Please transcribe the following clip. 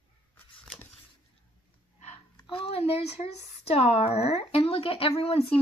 Oh, and there's her star. And look at everyone seems